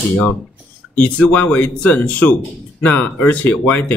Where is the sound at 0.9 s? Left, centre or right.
Centre.